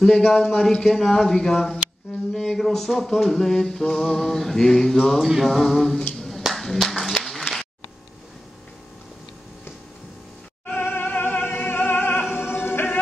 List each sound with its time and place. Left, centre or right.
0.0 s speech: centre
2.3 s a sound: centre
6.1 s clapping: centre
10.7 s music: left